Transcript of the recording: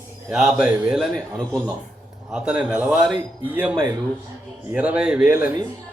50,000 అని అనుకుందాం. అతని నెలవారీ ఈఎంఐలు 20,000అని.